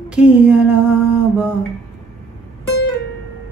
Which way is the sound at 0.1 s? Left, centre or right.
Centre.